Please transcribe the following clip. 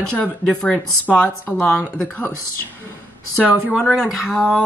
Bunch of different spots along the coast. So if you're wondering like how